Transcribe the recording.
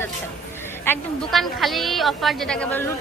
যাচ্ছেন। একদম দোকান খালি অফার, যেটাকে বলে।